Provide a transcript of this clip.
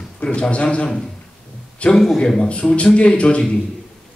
그리고 잘 사는 사람 전국에 막 수천 개의 조직이.